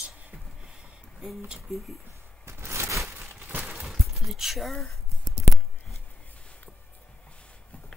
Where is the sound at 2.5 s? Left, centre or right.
Right.